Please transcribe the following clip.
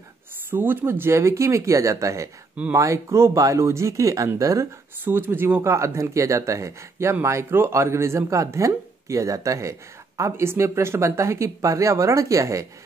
सूक्ष्म जैविकी में किया जाता है। माइक्रोबायोलॉजी के अंदर सूक्ष्म जीवों का अध्ययन किया जाता है या माइक्रो ऑर्गेनिज्म का अध्ययन किया जाता है। अब इसमें प्रश्न बनता है कि पर्यावरण क्या है?